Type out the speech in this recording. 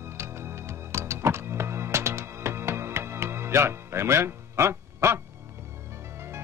Yan, kaya mo yan? Ha? Ha?